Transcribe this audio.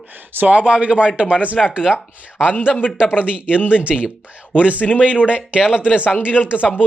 സ്വാഭാവികമായിട്ട് മനസ്സിലാക്കുക, അന്തം വിട്ട പ്രതി എന്തും ചെയ്യും. ഒരു സിനിമയിലൂടെ കേരളത്തിലെ സംഘികൾക്ക് സംഭവിച്ച.